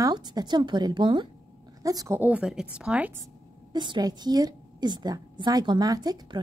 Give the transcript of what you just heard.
Out the temporal bone. Let's go over its parts. This right here is the zygomatic.